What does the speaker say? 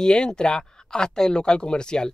Y entra hasta el local comercial.